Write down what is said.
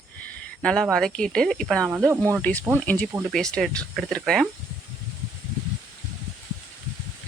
நல்லா வதக்கிட்டு இப்போ நான் வந்து 3 டீஸ்பூன் இஞ்சி பூண்டு பேஸ்ட்டு எடுத்துருக்கிறேன்.